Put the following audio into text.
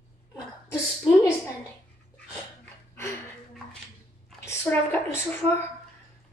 Oh my God, the spoon is bending. This is what I've gotten so far.